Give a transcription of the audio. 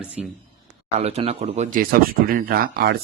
Nursing. আলোচনা করব যেসব স্টুডেন্টরা আর্টস।